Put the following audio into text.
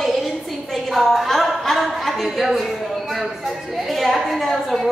It didn't seem fake at all. I think it was real. That was legit. Yeah, I think that was a real.